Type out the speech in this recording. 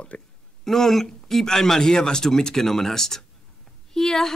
Nun, gib einmal her, was du mitgenommen hast. Hier.